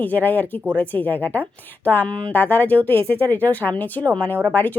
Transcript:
নিজেরাই আর কি করেছে এই জায়গাটা। তো দাদারা যেহেতু এসেছে আর এটাও সামনে ছিল, মানে ওরা বাড়ি।